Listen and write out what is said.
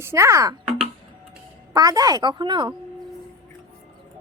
না পা দেয় কখনো?